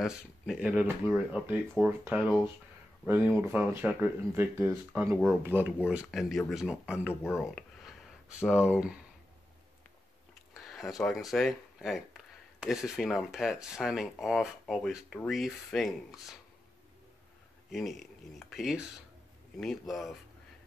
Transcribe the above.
That's the end of the Blu-ray update. 4 titles: Resident Evil: The Final Chapter, Invictus, Underworld, Blood Wars, and the original Underworld. So that's all I can say. Hey, this is Phenom Pat signing off. Always three things you need. You need peace, you need love,